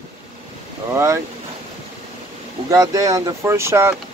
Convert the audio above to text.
All right, we got there on the first shot.